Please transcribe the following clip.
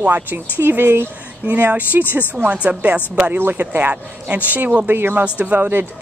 Watching TV. You know, she just wants a best buddy. Look at that. And she will be your most devoted.